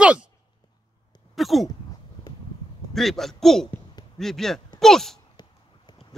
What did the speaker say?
Close. Pikou. Dribble, court. Oui, bien. Pousse.